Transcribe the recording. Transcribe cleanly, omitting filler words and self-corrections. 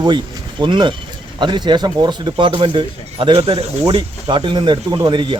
പോയി കൊന്ന് അതിനുശേഷം ഫോറസ്റ്റ് ഡിപ്പാർട്ട്മെൻറ്റ് അദ്ദേഹത്തെ ബോഡി കാട്ടിൽ നിന്ന് എടുത്തുകൊണ്ട് വന്നിരിക്കുക.